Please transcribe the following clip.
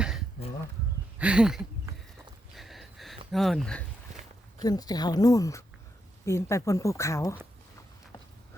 โน่น ขึ้นเขานู่น ปีนไปบนภูเขา